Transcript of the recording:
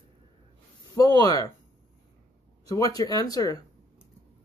4. So what's your answer?